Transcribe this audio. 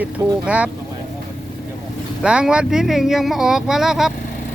ถูกครับ รางวัลที่หนึ่งยังมาออกมาแล้วครับ